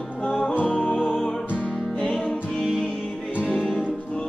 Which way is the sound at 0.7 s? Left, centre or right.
Left.